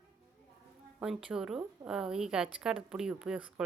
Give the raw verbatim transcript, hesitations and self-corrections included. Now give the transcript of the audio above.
ಒಂಚೂರು ಈಗ ಅಚ್ಕಾರದ ಪುಡಿ ಉಪಯೋಗಿಸ್ಕೊಳ್.